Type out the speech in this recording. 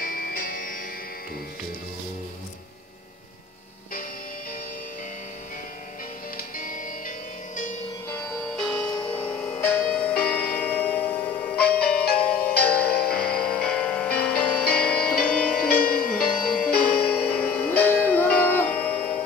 Tutelo.